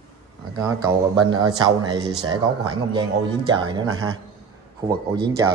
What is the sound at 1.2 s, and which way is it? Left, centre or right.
Speech, centre.